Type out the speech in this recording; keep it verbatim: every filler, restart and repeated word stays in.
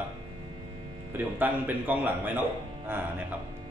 พอดีผมตั้งเป็นกล้องหลังไว้เนาะอ่าเนี่ยครับ